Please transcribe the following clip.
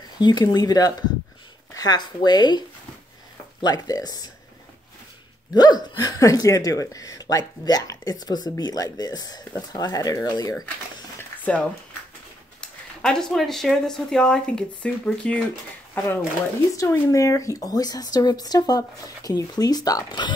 You can leave it up halfway like this. Ugh, I can't do it like that. It's supposed to be like this. That's how I had it earlier. So I just wanted to share this with y'all. I think it's super cute. I don't know what he's doing in there. He always has to rip stuff up. Can you please stop?